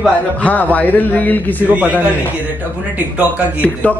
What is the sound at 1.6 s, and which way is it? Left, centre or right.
Speech, right.